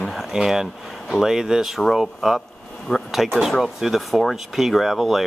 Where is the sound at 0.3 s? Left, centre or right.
Centre.